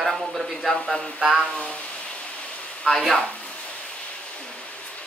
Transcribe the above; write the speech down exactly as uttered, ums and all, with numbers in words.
Sekarang mau berbincang tentang ayam.